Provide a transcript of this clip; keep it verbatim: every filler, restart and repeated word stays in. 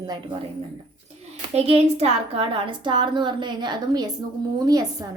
പറയുന്നുണ്ട്. Again star കാർഡാണ്. Star എന്ന് പറഞ്ഞു കഴിഞ്ഞാൽ അതും യെസ്. നോക്കൂ, മൂന്ന് യെസ് ആണ്.